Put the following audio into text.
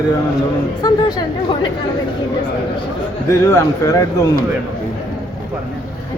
എന്താണ്? സന്തോഷം. എന്റെ മോനെ കാണുമ്പോൾ എനിക്ക് ഏറ്റവും സന്തോഷം. ഇതൊരു അൺഫെയർ ആയിട്ട് തോന്നുന്നുണ്ട്.